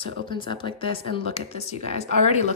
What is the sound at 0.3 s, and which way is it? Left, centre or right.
Speech, centre.